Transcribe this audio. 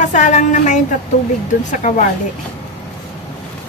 Salang na mainit at tubig dun sa kawali.